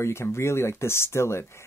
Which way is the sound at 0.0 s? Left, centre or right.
Left.